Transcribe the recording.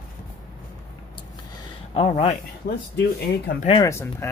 Alright, let's do a comparison.